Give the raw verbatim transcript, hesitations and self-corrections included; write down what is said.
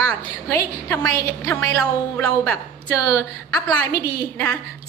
เฮ้ยทำไมทำไมเราเราแบบเจอ upline ไม่ดีนะคะ